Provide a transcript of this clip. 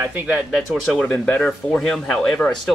I think that that torso would have been better for him. However, I still